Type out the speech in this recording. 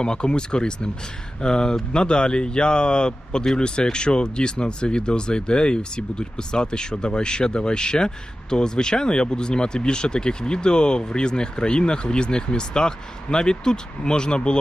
А комусь корисним. Надалі я подивлюся, якщо дійсно це відео зайде і всі будуть писати, що давай ще, давай ще, то, звичайно, я буду знімати більше таких відео в різних країнах, в різних містах. Навіть тут можна було.